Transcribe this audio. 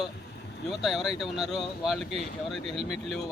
యువత ఎవరైతే ఉన్నారో వాళ్ళకి ఎవరైతే హెల్మెట్లు లేవో.